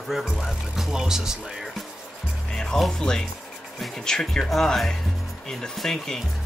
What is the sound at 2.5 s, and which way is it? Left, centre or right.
Speech, centre.